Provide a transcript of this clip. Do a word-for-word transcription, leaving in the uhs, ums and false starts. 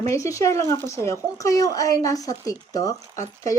May isi-share lang ako sa iyo. Kung kayo ay nasa TikTok at kayo